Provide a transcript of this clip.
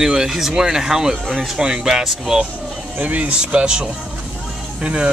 Anyway, he's wearing a helmet when he's playing basketball. Maybe he's special. Who knows?